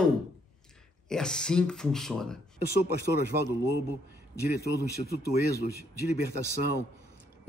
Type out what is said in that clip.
É assim que funciona. Eu sou o pastor Oswaldo Lobo, diretor do Instituto Êxodo de Libertação.